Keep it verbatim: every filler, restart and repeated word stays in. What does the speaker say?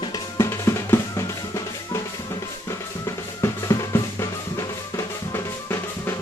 (no speech)